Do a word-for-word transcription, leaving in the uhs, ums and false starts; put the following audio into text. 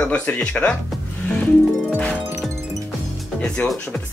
Одно сердечко, да? Я сделал, чтобы это